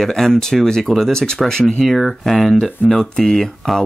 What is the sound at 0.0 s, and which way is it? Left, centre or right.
Speech, centre.